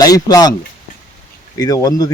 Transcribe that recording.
Life long ಇದು ಒಂದು.